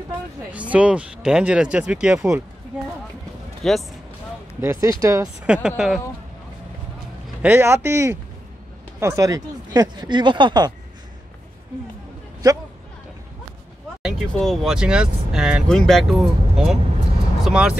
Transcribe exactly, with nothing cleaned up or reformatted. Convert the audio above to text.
So dangerous, just be careful. Yeah. Yes, they're sisters. Hello. Hey Ati. Oh, sorry. Eva. Yep. Thank you for watching us and going back to home. So Marcy.